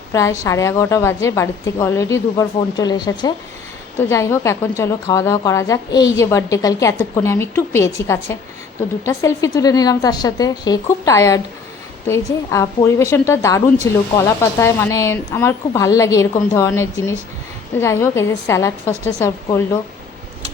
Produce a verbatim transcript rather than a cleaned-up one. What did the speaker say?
প্রায় সাড়ে এগারোটা বাজে, বাড়ির থেকে অলরেডি দুবার ফোন চলে এসেছে। তো যাই হোক, এখন চলো খাওয়া দাওয়া করা যাক। এই যে বার্থডে কালকে এতক্ষণে আমি একটু পেয়েছি কাছে, তো দুটা সেলফি তুলে নিলাম তার সাথে, সে খুব টায়ার্ড। তো এই যে পরিবেশনটা দারুণ ছিল, কলা পাতায়, মানে আমার খুব ভালো লাগে এরকম ধরনের জিনিস। তো যাই হোক, এই যে স্যালাড ফার্স্টে সার্ভ করলো।